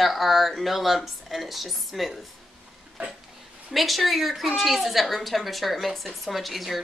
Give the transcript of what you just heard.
There are no lumps and it's just smooth. Make sure your cream cheese is at room temperature. It makes it so much easier.